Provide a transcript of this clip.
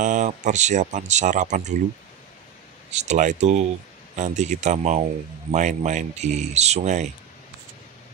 Persiapan sarapan dulu. Setelah itu nanti kita mau main-main di sungai.